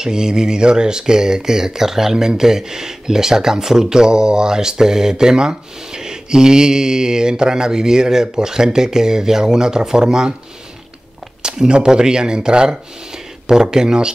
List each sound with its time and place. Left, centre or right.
0.0 s speech: right
11.4 s speech: right